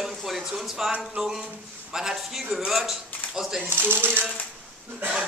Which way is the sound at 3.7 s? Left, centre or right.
Right.